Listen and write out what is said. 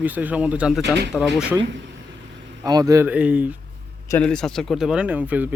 বিস্তারিত সম্বন্ধে জানতে চান, তারা অবশ্যই আমাদের এই চ্যানেলটি সাবস্ক্রাইব করতে পারেন এবং ফেসবুক।